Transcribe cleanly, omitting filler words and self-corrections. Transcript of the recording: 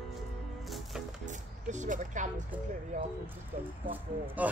This is where the camera's completely off. We've just done fuck all.